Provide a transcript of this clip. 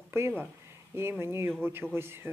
Купила, і мені його чогось.